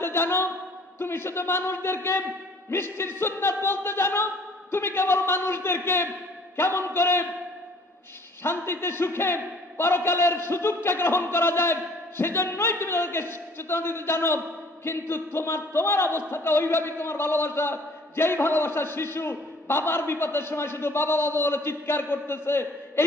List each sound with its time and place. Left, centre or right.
0.0 s a sound: left
0.9 s a man's voice: left
8.4 s a man's voice: left